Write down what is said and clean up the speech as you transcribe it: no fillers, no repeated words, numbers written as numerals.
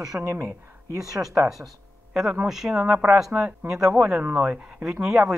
Šunimi. Jis šeštasis. Этот мужчина напрасно недоволен мной, ведь не я.